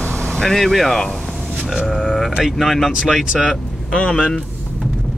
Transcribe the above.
And here we are, 8-9 months later, Armin.